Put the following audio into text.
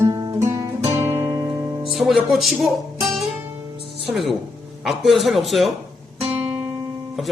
3을 잡고 치고 3에서 5. 악보에는 3이 없어요.